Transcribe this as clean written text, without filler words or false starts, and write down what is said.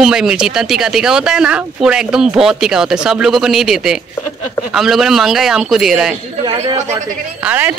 मुंबई मिर्ची इतना तीखा तीखा होता है ना, पूरा एकदम बहुत तीखा होता है, सब लोगों को नहीं देते। हम लोगों ने मांगा है, हमको दे रहा है। आ रहा है।